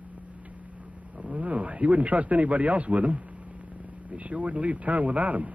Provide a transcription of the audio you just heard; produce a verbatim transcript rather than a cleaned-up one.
I don't know. He wouldn't trust anybody else with him. He sure wouldn't leave town without him.